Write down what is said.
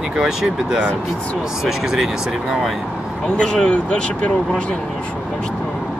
Вообще беда 500, с точки зрения соревнований. А он даже дальше первого упражнения не ушел, так что.